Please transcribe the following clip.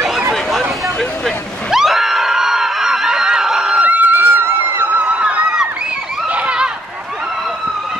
On three. 1, 2, 3.